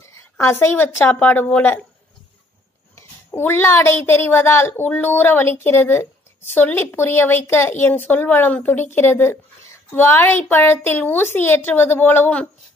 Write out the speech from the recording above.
அசைவச் சாப்பாடு போல. உள்ளாடை தெரிவதால் உள்ளூர வலிக்கிறது. சொல்லி புரிய வைக்க என் சொல்வளம் துடிக்கிறது. வாழைப்பழத்தில் ஊசி ஏற்றுவது போலவும்.